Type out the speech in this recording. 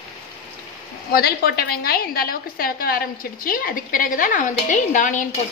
முதல் போட்ட வெங்காயம் இந்த அளவுக்கு செவக்க ஆரம்பிச்சிடுச்சு. அதுக்கு பிறகு தான் நான் வந்துட்டு இந்த ஆனியன்.